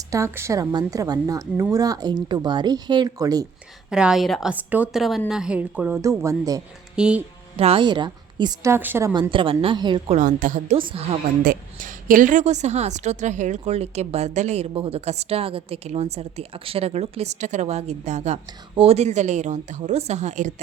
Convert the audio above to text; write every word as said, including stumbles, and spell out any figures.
ಅಷ್ಟಾಕ್ಷರ ಮಂತ್ರವನ್ನು ನೂರ ಎಂಟು ಬಾರಿ ಹೇಳ್ಕೊಳ್ಳಿ. ರಾಯರ ಅಷ್ಟೋತ್ತರವನ್ನು ಹೇಳ್ಕೊಳ್ಳೋದು ಒಂದೇ, ಈ ರಾಯರ ಇಷ್ಟಾಕ್ಷರ ಮಂತ್ರವನ್ನು ಹೇಳ್ಕೊಳ್ಳುವಂತಹದ್ದು ಸಹ ಒಂದೇ. ಎಲ್ರಿಗೂ ಸಹ ಅಷ್ಟೋತ್ತರ ಹೇಳ್ಕೊಳ್ಳಿಕ್ಕೆ ಬರ್ದಲೇ ಇರಬಹುದು, ಕಷ್ಟ ಆಗುತ್ತೆ ಕೆಲವೊಂದು ಸರ್ತಿ ಅಕ್ಷರಗಳು ಕ್ಲಿಷ್ಟಕರವಾಗಿದ್ದಾಗ, ಓದಿಲ್ದಲೇ ಇರುವಂತಹವರು ಸಹ ಇರ್ತಾರೆ.